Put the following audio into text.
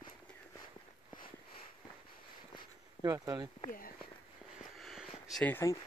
You right, darling? Yeah. See anything?